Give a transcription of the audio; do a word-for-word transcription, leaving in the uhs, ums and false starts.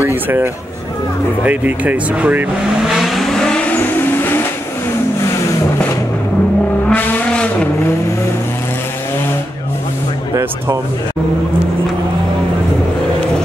Breeze here with A D K Supreme. There's Tom.